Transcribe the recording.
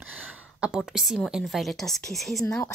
About Simo and Violeta's case. He's now